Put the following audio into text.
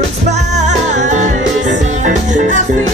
Spice. I feel.